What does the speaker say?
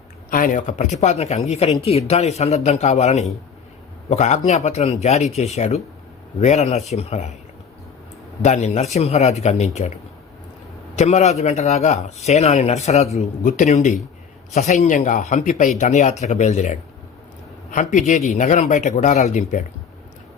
ఆయన యొక్క ప్రతిపాదనకు అంగీకరించి యుద్ధానికి సన్నద్ధం కావాలని ఒక ఆజ్ఞాపత్రం జారీ చేశాడు వీర నరసింహరాయలు. దాన్ని నరసింహరాజుకు అందించాడు. తిమ్మరాజు వెంటరాగా సేనాని నరసరాజు గుత్తి నుండి ససైన్యంగా హంపిపై దండయాత్రకు బయలుదేరాడు. హంపి చేరి నగరం బయట గుడారాలు దింపాడు.